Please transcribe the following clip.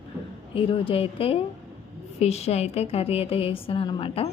ఈరోజు అయితే ఫిష్ అయితే కర్రీ అయితే చేస్తున్నాను అనమాట.